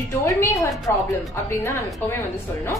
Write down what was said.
Told me her problem அப்படின்னு தான் நம்ம எப்பவுமே வந்து சொல்லணும்.